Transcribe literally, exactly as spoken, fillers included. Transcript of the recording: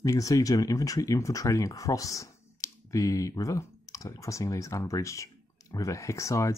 You can see German infantry infiltrating across the river, so crossing these unbridged river hexsides.